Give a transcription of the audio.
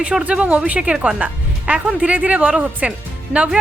ঐশ্বর্য এবং অভিষেকের কন্যা এখন ধীরে ধীরে বড় হচ্ছেন। নভ্যা।